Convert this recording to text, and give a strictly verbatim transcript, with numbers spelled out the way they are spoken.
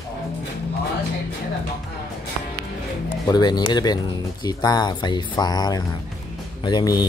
บริเวณนี้ก็จะเป็นกีตาร์ไฟฟ้านะครับ มันจะมี